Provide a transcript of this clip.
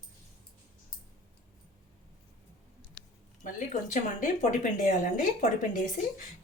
మళ్ళీ కొంచెం అండి పొడి పిండి వేయాలండి. పొడి పిండి వేసి